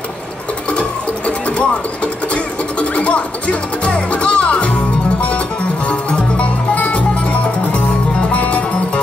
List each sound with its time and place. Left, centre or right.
0.7 s music: left
5.9 s music: left